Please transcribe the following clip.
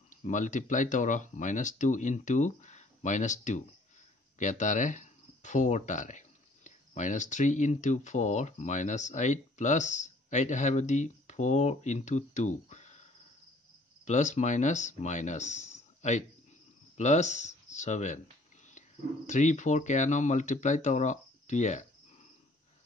Multiply ꯇꯧꯔꯣ, minus 2 into minus 2 ꯀꯌꯥ ꯇꯥꯔꯦ? 4 ꯇꯥꯔꯦ. Minus 3 into 4 minus 8 plus 8 ꯍꯥꯏꯕꯗꯤ 4 into 2 plus minus minus 8 plus 7 3 4 ꯀꯌꯥꯅꯣ? ꯃꯜꯇꯤꯄ꯭ꯂꯥꯏ ꯇꯧꯔꯣ, 12.